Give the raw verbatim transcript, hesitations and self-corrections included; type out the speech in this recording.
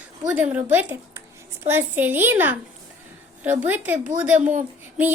Будемо робити з пластиліна. Робити будемо.